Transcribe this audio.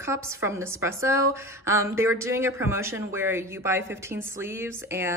Cups from Nespresso. They were doing a promotion where you buy 15 sleeves and